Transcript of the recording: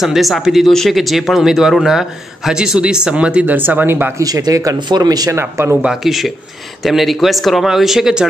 સંદેશ આપી દીધો છે કે જે પણ ઉમેદવારોના હજી સુધી સંમતિ દર્શાવવાની બાકી છે, એટલે કે કન્ફર્મેશન આપવાનું બાકી છે, તેમને રિક્વેસ્ટ કરવામાં આવી છે કે.